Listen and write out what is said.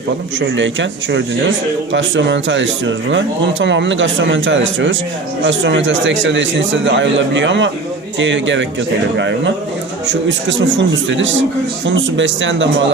Yapalım. Şöyleyken şöyle dönüyoruz. Gastroomentalis diyoruz buna. Bunun tamamını gastroomentalis diyoruz. Gastroomentalis dextra de sinistra de ayrılabiliyor ama gerek yok öyle bir ayrıma. Şu üst kısmı fundus deriz. Fundusu besleyen damarlar.